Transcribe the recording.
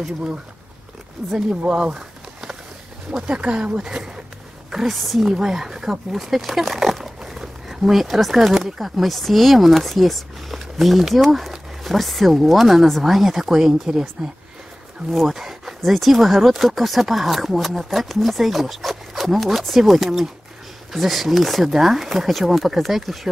Был, заливал. Вот такая вот красивая капусточка. Мы рассказывали, как мы сеем. У нас есть видео. Барселона, название такое интересное. Вот. Зайти в огород только в сапогах можно, так не зайдешь. Ну вот сегодня мы зашли сюда. Я хочу вам показать еще.